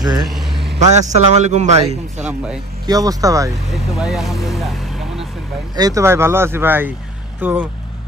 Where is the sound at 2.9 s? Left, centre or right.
Centre.